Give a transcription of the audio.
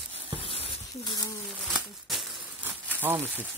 Hamısı.